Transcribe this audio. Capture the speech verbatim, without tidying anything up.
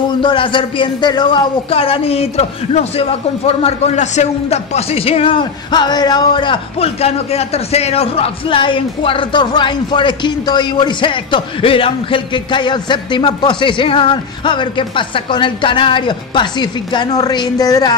La serpiente lo va a buscar a Nitro, no se va a conformar con la segunda posición. A ver ahora, Vulcano queda tercero, Rockslide en cuarto, Rainforest quinto, Ivory sexto, el Ángel que cae en séptima posición. A ver qué pasa con el Canario, Pacífica no rinde,